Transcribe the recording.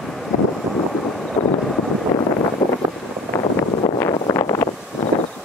(no speech)